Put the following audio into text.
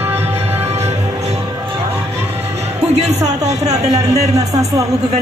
Bugün saat 6 radələrində Ermənistan Silahlı Qüvvələri